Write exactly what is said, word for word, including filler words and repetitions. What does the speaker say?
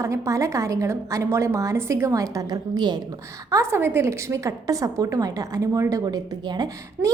പറഞ്ഞ പല കാര്യങ്ങളും അനുമോളെ മാനസികമായി തകർക്കുകയായിരുന്നു. ആ സമയത്ത് ലക്ഷ്മി കട്ട സപ്പോർട്ടുമായിട്ട് അനുമോളുടെ കൂടെ എത്തുകയാണ്. നീ.